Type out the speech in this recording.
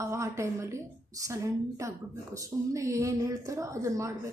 ಆ ಟೈಮಲ್ಲಿ ಸೈಲೆಂಟಾಗಿಬಿಡ್ಬೇಕು. ಸುಮ್ಮನೆ ಏನು ಹೇಳ್ತಾರೋ ಅದನ್ನು ಮಾಡಬೇಕು.